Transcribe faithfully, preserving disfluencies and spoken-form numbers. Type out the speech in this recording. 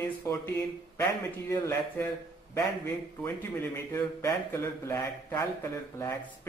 Is fourteen, band material leather, band width twenty millimeter, band color black, tile color black.